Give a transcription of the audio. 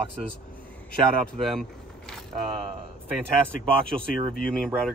Boxes. Shout out to them. Fantastic box. You'll see a review me and Brad are